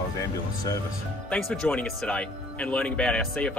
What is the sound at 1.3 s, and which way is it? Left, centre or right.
Speech, centre.